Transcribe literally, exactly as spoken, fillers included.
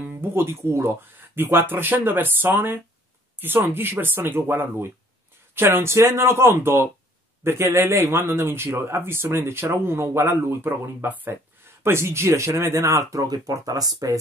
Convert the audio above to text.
Un buco di culo di quattrocento persone, ci sono dieci persone che è uguale a lui. Cioè non si rendono conto, perché lei, lei quando andavo in giro ha visto, prende, c'era uno uguale a lui, però con i baffetti. Poi si gira e ce ne vede un altro che porta la spesa.